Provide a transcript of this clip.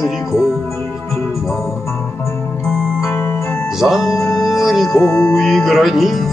Рекой туман, за рекой граница.